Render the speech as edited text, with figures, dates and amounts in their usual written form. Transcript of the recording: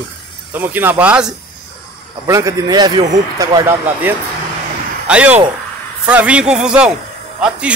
Estamos aqui na base. A Branca de Neve e o Hulk tá guardado lá dentro. Aí, ô, Flavinho Confusão. A.